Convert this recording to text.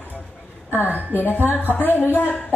เดี๋ยวนะคะ ขอให้อนุญาต